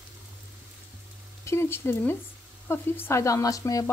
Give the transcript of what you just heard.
Pirinçlerimiz hafif saydamlaşmaya